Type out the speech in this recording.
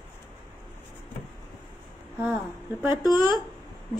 Ha, lepas tu.